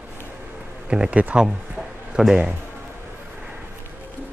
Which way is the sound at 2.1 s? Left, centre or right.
Centre.